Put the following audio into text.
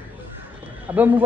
अबे।